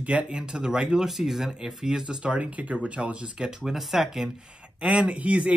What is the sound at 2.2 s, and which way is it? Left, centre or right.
Speech, right.